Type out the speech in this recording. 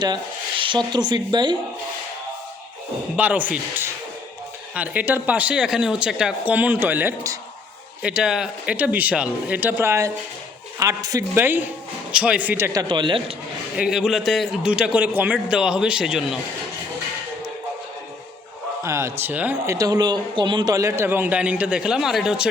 এটা 17 feet by 12 fit. আর এটার পাশে এখানে হচ্ছে একটা কমন টয়লেট। এটা বিশাল, এটা প্রায় 8 feet by 6 fit একটা টয়লেট। এগুলাতে দুইটা করে কমেট দেওয়া হবে সেজন্য। আচ্ছা, এটা হলো কমন টয়লেট এবং ডাইনিংটা দেখলাম। আর এটা হচ্ছে।